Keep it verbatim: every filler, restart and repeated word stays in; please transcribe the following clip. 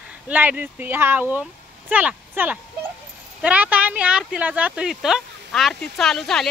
Light दिसते. हा ओम, चला चला. तर आता आम्ही आरतीला जातो. इथं आरती चालू झाली.